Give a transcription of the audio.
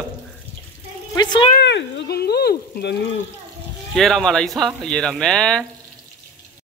गंगू गंगू, ये रहा हमारा ईसा, ये रहा मैं।